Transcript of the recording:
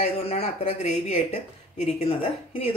ആയതുകൊണ്ടാണ് അത്ര ഗ്രേവി ആയിട്ട് ഇരിക്കുന്നത്. ഇനി.